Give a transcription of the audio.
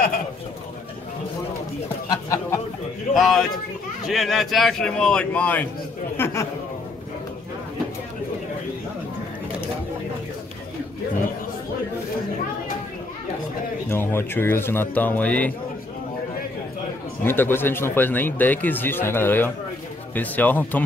Jim, that's actually more like mine. Um Hot Wheels de Natal aí. Muita coisa que a gente não faz nem ideia que existe, né, galera? Aí, ó. Especial Tom.